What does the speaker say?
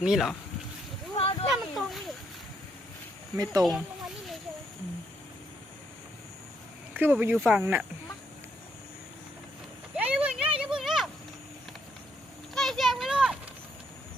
นี่เหรอ แม่มันตรงนี่ ไม่ตรง ลงมานี่เลยใช่ไหม คือแบบไปอยู่ฝั่งน่ะ อย่าเพิ่งนะอย่าเพิ่งนะใส่เสียงไปเลย